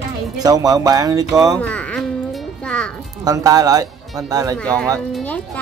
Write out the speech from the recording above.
Sao mời ông bà ăn đi con. Mà ăn con. Khoanh tay lại, khoanh tay lại tròn lại.